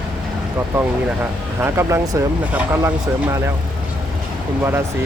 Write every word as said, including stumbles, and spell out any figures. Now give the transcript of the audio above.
ก็ต้องนี่แหละฮะหากำลังเสริมนะครับกำลังเสริมมาแล้ว คุณวรศรี